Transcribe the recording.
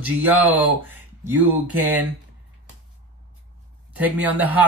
Gio, you can take me on the